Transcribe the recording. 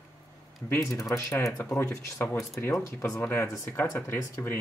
Безель вращается против часовой стрелки и позволяет засекать отрезки времени.